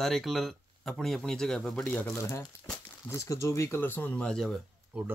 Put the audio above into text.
सारे कलर अपनी अपनी जगह पे बढ़िया कलर हैं, जिसका जो भी कलर समझ में आ जावे ऑर्डर।